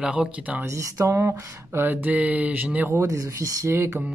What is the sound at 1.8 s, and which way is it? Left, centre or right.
Mantra, right.